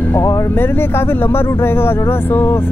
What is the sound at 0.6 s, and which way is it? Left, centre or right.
Speech, left.